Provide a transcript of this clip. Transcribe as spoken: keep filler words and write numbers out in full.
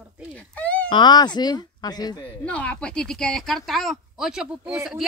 Ah, sí, así. No, pues Titi, que descartado. Ocho pupusas.